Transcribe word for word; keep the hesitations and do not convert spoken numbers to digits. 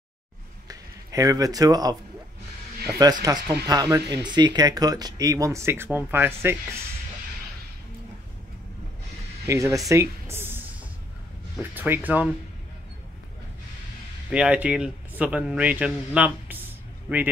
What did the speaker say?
Here we have a tour of a first class compartment in C K Coach E one six one five six. These are the seats with twigs on. V I G Southern Region lamps.